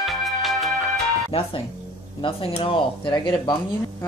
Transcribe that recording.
Nothing. Nothing at all. Did I get a bum unit?